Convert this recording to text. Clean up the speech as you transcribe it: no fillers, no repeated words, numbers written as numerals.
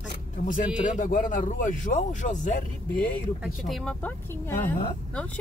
Estamos entrando agora na rua João José Ribeiro, pessoal. Aqui tem uma plaquinha, né? Não tinha.